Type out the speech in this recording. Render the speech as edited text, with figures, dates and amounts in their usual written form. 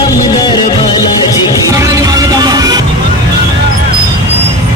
सगळ्यांनी मागे थांबा.